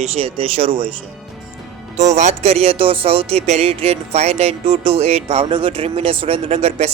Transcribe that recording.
છે તે શરૂ હોય છે. તો વાત કરીએ તો સૌથી પહેલી train 59228 Bhavnagar terminus Surendranagar.